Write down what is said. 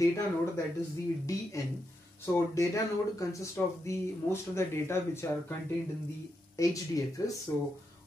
Data node, that is the DN. So data node consists of the most of the data which are contained in the HDFS. So